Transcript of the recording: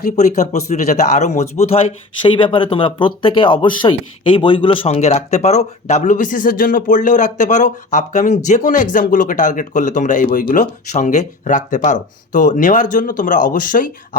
পরীক্ষার প্রস্তুতিটা যাতে আরও মজবুত হয়, সেই ব্যাপারে তোমরা প্রত্যেকে অবশ্যই এই বইগুলো সঙ্গে রাখতে পারো। ডাব্লিউবিসিএসের জন্য পড়লেও রাখতে পারো, আপকামিং যে কোনো এক্সামগুলোকে টার্গেট করলে তোমরা এই বইগুলো সঙ্গে রাখতে পারো। তো নেওয়ার জন্য তোমরা অবশ্যই।